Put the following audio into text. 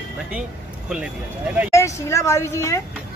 नहीं खुलने दिया जाएगा। शीला भाभी जी हैं।